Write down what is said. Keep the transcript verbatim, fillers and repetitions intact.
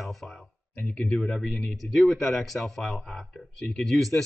File. And you can do whatever you need to do with that Excel file after. So you could use this.